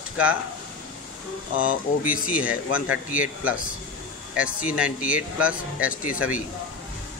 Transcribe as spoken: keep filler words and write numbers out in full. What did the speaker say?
का O B C है one thirty eight plus, S C ninety eight plus, S T सभी।